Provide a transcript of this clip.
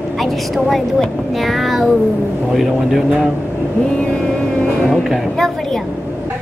I just don't want to do it now. Oh, you don't want to do it now? Okay. No video.